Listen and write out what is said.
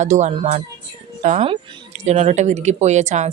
అనమాట. జొన్న రొట్టె విరిగిపోయే ఛాన్స్.